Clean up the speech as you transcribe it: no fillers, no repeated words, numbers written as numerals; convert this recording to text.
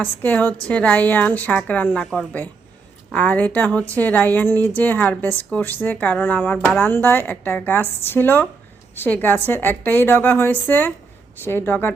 আজকে হচ্ছে রায়ান শাক রান্না করবে। আর এটা হচ্ছে রায়ান নিজে হারভেস্ট করছে, কারণ আমার বারান্দায় একটা গাছ ছিল, সেই গাছের একটাই ডগা হয়েছে, সেই ডগা।